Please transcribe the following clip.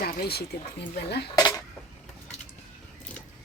যাবে শীতের দিনের বেলা।